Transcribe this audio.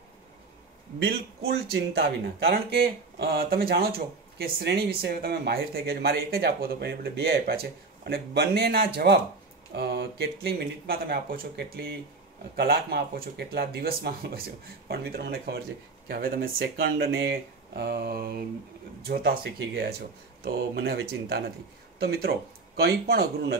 બિલકુલ ચિંતા વિના, કારણ કે તમે જાણો છો કે શ્રેણી વિશે તમે માહિર થઈ ગયા છો. મારે એક જ આપવો હતો, પણ એને બદલે બે આપ્યા છે અને બંનેના જવાબ કેટલી મિનિટમાં તમે આપો છો, કેટલી કલાકમાં આપો છો, કેટલા દિવસમાં આપો છો. પણ મિત્રો, મને ખબર છે કે હવે તમે સેકન્ડને જોતા શીખી ગયા છો, તો મને હવે ચિંતા નથી. તો મિત્રો, કંઈ પણ અઘરું નથી.